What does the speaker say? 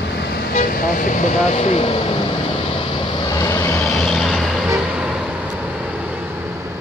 Tasik Bekasi.